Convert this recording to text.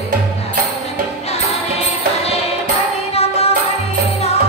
Hare Rama Hare Rama.